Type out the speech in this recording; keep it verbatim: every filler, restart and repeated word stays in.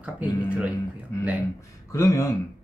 카페인이 음, 들어있고요. 음. 네. 그러면.